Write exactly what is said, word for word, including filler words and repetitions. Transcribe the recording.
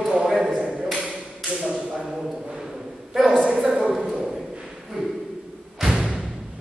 Ad esempio, io faccio fare molto colpitore, però senza colpitore, qui.